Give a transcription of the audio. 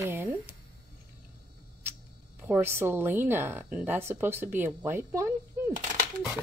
In Porcelina, and that's supposed to be a white one?